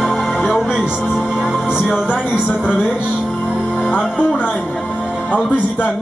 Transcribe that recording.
Ja heu vist, si el Dani s'atreveix, en un any el visitant.